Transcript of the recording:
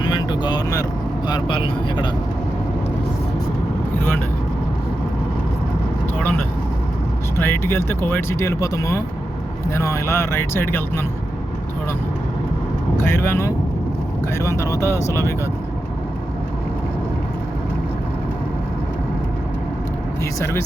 Government governor పరిపాలన ఇక్కడ. ఇదిగోండి చూడండి, స్ట్రైట్కి వెళ్తే కువైట్ సిటీ వెళ్ళిపోతాము. నేను ఇలా రైట్ సైడ్కి వెళ్తున్నాను చూడండి. ఖైర్వాన్ తర్వాత సులభి కాదు. ఈ సర్వీస్.